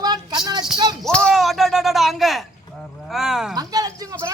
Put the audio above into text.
கண்ணனுக்கும். ஓ அடடடடா அங்க. மங்களட்சுமி.